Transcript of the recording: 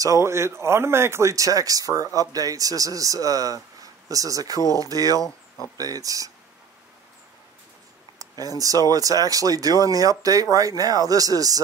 So it automatically checks for updates. This is a cool deal. Updates. And so it's actually doing the update right now. This is